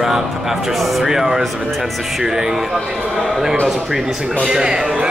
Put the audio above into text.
Wrap after 3 hours of intensive shooting. I think we got some pretty decent content.